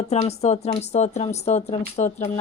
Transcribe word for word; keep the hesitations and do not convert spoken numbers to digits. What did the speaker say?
స్తోత్రం, స్తోత్రం, స్తోత్రం, స్తోత్రం, స్తోత్రం.